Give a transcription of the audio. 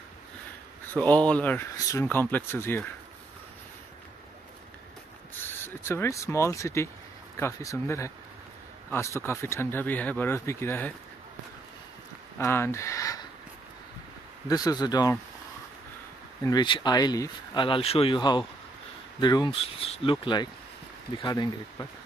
So all our student complexes here. It's a very small city. काफ़ी सुंदर है। आज तो काफ़ी ठंडा भी है, बर्फ़ भी गिरा है। And this is the dorm in which I live. I'll show you how the rooms look like. दिखा देंगे एक बार।